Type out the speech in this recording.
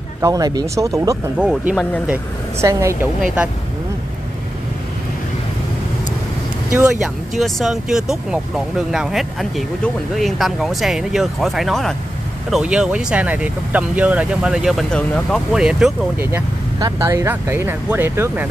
Con này biển số Thủ Đức, thành phố Hồ Chí Minh nha anh chị. Xe ngay chủ ngay tay. Chưa dặm, chưa sơn, chưa tút một đoạn đường nào hết. Anh chị của chú mình cứ yên tâm. Còn cái xe thì nó dơ khỏi phải nói rồi. Cái độ dơ của chiếc xe này thì trầm dơ rồi chứ không phải là dơ bình thường nữa. Có khóa đĩa trước luôn anh chị nha. Khách người ta đi rất kỹ nè, khóa đĩa trước nè.